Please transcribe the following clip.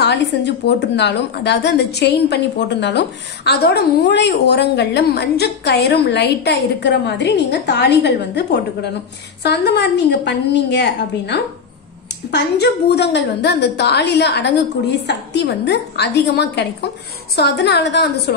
தாலி செஞ்சு போட்டிருந்தாலும், அதாவது அந்த செயின் பண்ணி போட்டிருந்தாலும் அதோட மூளை ஓரங்கள்ல மஞ்சள் கயிறும் லைட்டா இருக்கிற மாதிரி நீங்க தாலிகள் வந்து போட்டுக்கிடணும். ஸோ அந்த மாதிரி நீங்க பண்ணீங்க அப்படின்னா பஞ்சபூதங்கள் வந்து அந்த தாலியில அடங்கக்கூடிய சக்தி வந்து அதிகமா கிடைக்கும். ஸோ அதனாலதான் வந்து சொல்லுவாங்க.